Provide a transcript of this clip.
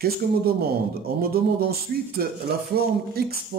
Qu'est-ce qu'on me demande? On me demande ensuite la forme exponentielle.